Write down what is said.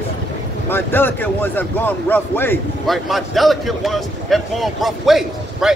My delicate ones have gone rough ways. Right? My delicate ones have gone rough ways. Right?